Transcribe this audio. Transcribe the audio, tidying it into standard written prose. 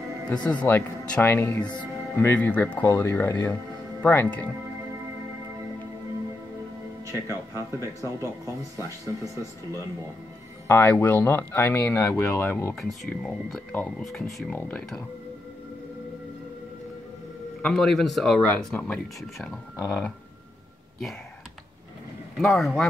This is like Chinese movie rip quality right here. Brian King. Check out pathofexile.com/synthesis to learn more. I will not. I mean, I will. I will consume all data. I'm not even so. Oh, right, it's not my YouTube channel. Yeah. No, why